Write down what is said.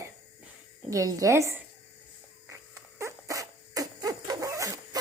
Geleceğiz.